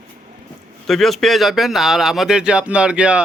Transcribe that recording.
তো ভিউয়ার্স পেয়ে যাবেন। আর আমাদের যে আপনার গিয়া।